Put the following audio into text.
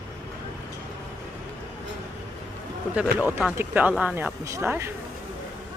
Burada böyle otantik bir alan yapmışlar.